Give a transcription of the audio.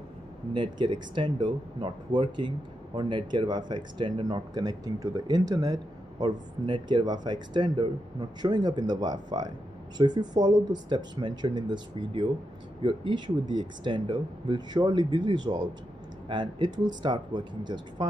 Netgear extender not working, or Netgear Wi-Fi extender not connecting to the internet, or Netgear Wi-Fi extender not showing up in the Wi-Fi. So if you follow the steps mentioned in this video, your issue with the extender will surely be resolved and it will start working just fine.